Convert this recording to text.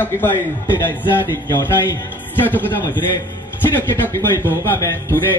Kính mời từ đại gia đình nhỏ tay trao cho cô dâu và chú rể. Xin được trân trọng kính mời bố và mẹ chú rể.